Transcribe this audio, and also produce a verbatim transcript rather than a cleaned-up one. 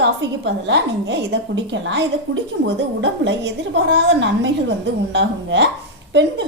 காஃபிக்கு பதிலாக நீங்கள் இதை குடிக்கலாம். இதை குடிக்கும்போது உடம்புல எதிர்பாராத நன்மைகள் வந்து உண்டாகுங்க. பெண்கள்.